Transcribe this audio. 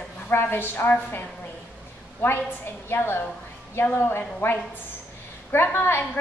Ravaged our family. White and yellow, yellow and white. Grandma and